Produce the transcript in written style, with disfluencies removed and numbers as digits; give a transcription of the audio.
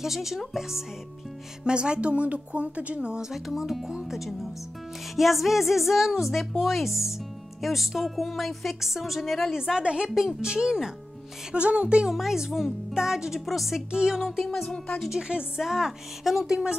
Que a gente não percebe, mas vai tomando conta de nós, vai tomando conta de nós. E às vezes, anos depois, eu estou com uma infecção generalizada repentina. Eu já não tenho mais vontade de prosseguir, eu não tenho mais vontade de rezar, eu não tenho mais